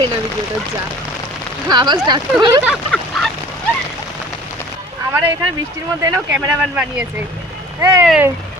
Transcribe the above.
না ভিডিওটা, যা আবার স্টার্ট কর। আমার এখানে বৃষ্টির মধ্যে এনেও ক্যামেরাম্যান বানিয়েছে। এ।